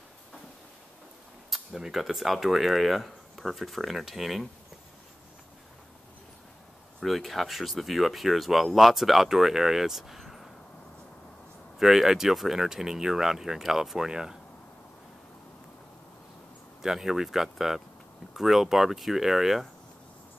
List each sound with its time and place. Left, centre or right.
1.5 s speech: centre
7.0 s speech: centre
11.8 s speech: centre
16.8 s speech: centre